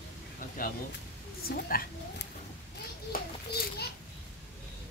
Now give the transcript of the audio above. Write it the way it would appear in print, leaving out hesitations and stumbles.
Con chào bố. Sốt à?